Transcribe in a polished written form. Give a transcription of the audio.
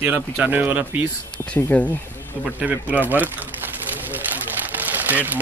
1395 वाला पीस। ठीक है जी। दुपट्टे पे पूरा वर्क, रेट।